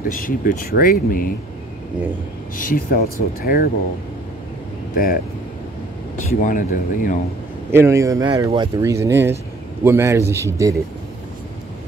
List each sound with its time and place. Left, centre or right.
0.1 s speech: left
2.5 s speech: left
4.9 s speech: left
6.4 s speech: left
7.7 s speech: centre